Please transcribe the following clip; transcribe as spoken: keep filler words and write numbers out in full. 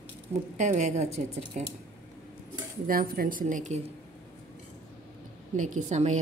முட்டை வேக வச்சு வச்சுருக்கேன். இதுதான் ஃப்ரெண்ட்ஸ் இன்றைக்கி இன்றைக்கி சமையல்.